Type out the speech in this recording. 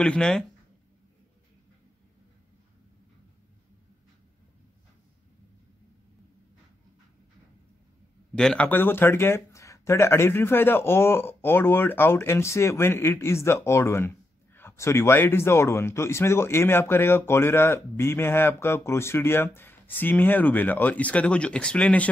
लिखना है। Then आपका देखो थर्ड क्या है, थर्ड है identify the odd word out and say when it is the odd one, sorry why it is the odd one. तो इसमें देखो ए में आपका रहेगा कॉलेरा, बी में है आपका क्रोस्ट्रीडिया, सी में है रूबेला। और इसका देखो जो एक्सप्लेनेशन।